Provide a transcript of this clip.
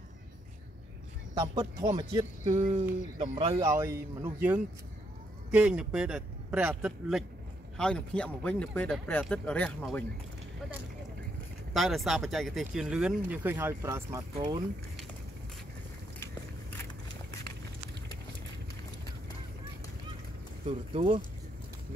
តាមពិតធម្មជាតិគឺតម្រូវឲ្យមនុស្សយើងគេងនៅពេលដែលព្រះអាទិត្យលិចហើយនឹងភ្ញាក់មកវិញនៅពេលដែលព្រះអាទិត្យរះមកវិញតែដោយសារបច្ចេកទេសជឿនលឿនយើងឃើញហើយប្រើ smartphone ទូរទស្សន៍។